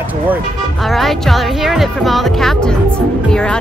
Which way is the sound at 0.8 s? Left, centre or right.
Centre.